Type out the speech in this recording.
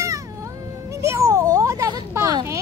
Hindi oo. Dapat bakit?